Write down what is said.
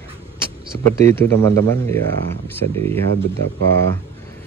Seperti itu teman-teman ya, bisa dilihat betapa.